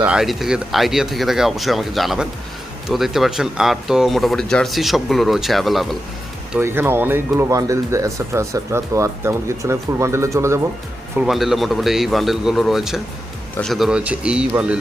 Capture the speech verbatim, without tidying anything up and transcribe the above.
ID থেকে idea থেকে থাকে অবশ্যই আমাকে জানাবেন। তো দেখতে পাচ্ছেন, আর তো মোটামুটি জার্সি সবগুলো রয়েছে অ্যাভেলেবেল। তো এখানে অনেকগুলো bundle etcetera etcetera. তো আর তেমন কিছু নেই, ফুল বান্ডেলে চলে যাব। ফুল বান্ডেলে মোটামুটি এই বান্ডেলগুলো রয়েছে, তার সাথে রয়েছে এই বান্ডেল।